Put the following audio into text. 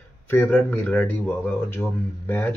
Favourite मील ready हुआ हुआ है। और जो मैं